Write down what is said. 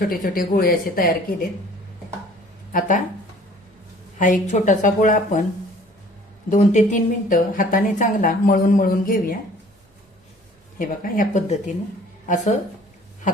छोटे छोटे गोळे असे तयार केलेत. आता हा एक छोटासा गोळा आपण 2 ते 3 मिनिटं हाताने चांगला मळून मळून घेऊया. हे बघा, ह्या पद्धतीने असं.